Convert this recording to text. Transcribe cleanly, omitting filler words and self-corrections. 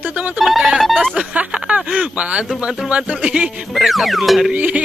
Itu teman-teman kayak atas. Mantul, mantul, mantul. Ih, mereka berlari.